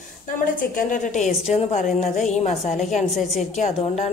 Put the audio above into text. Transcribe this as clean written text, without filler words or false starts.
നമ്മുടെ ചിക്കന്റെ ഒരു ടേസ്റ്റ് എന്ന് പറയുന്നത് ഈ മസാലയ്ക്ക് അനുസരിച്ചിരിക്കും. അതുകൊണ്ടാണ്.